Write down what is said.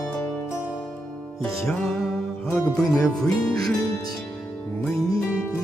Як би не вижить мені.